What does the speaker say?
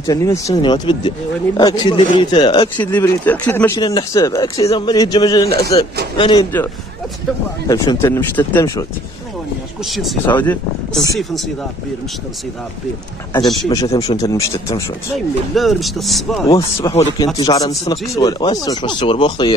Tani ma tessni wa tbeddi. Aksi-d librita, aksi-d librita, aksi-d macina n leḥsab, aksi-d mani yeǧǧa macina n leḥsab, mani yeǧǧa. Tamcumt n lmecta d tamcumt. Kulci n Sidi Ṛebbi. Saɛudi? Ṣṣif n Sidi Ṛebbi, lmecta n Sidi Ṛebbi. Hada maca tamcumt n lmecta d tamcumt. Ma yemmi, la, lmecta ṣṣbeḥ. Wa ṣṣbeḥ, walakin ttijara nesneqs wala. Wa ṣṣbeḥ, wa ṣṣbeḥ, wa xti.